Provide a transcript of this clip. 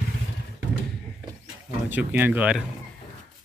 आ चुके हैं घर।